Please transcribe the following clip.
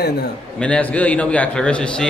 Man, that's good. You know, we got Claressa Shields.